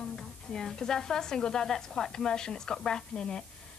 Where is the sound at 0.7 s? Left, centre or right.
Centre.